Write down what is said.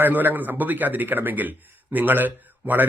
പറയുന്ന പോലെ അങ്ങനെ സംഭവിക്കാതിരിക്കണമെങ്കിൽ നിങ്ങൾ വളരെ